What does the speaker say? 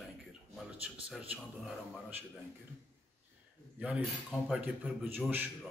Deng kir. Me li ser çand hunera Maraşê deng kir. Yani kampekê pir bi coş.